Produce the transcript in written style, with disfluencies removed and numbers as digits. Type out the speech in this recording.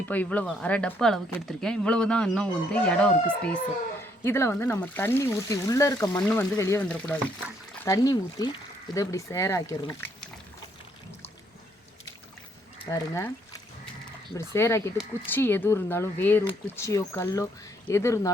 இப்போ இவ்வளவு அரை டப்பு அளவுக்கு எடுத்திருக்கேன். இவ்வளவு தான் இன்னும் வந்து இடம் இருக்குது, ஸ்பேஸு. இதில் வந்து நம்ம தண்ணி ஊற்றி உள்ளே இருக்க மண் வந்து வெளியே வந்துடக்கூடாது. தண்ணி ஊற்றி இதை இப்படி சேராக்கிடணும். பாருங்க, இப்படி சேராக்கிட்டு குச்சி எது இருந்தாலும், வேறு குச்சியோ கல்லோ எது இருந்தாலும்.